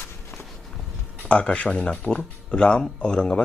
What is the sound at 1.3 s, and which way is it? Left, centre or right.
Speech, left.